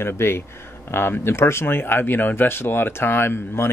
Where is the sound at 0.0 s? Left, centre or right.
Left.